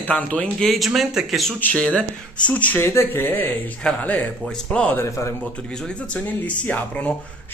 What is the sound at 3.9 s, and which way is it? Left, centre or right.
Speech, left.